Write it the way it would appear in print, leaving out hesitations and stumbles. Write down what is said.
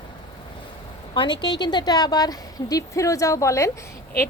অনেকেই কিন্তু এটা আবার ডিপ ফিরোজাও বলেন।